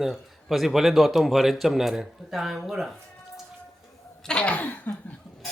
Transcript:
પછી ભલે દોતોમાં ભરે જ ચમના રે. તો તાણે બોલો.